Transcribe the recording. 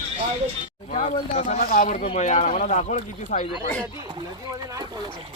कशाला घाबरतो मग यार? आम्हाला दाखवलं किती साईज आहे. नदीमध्ये नाही.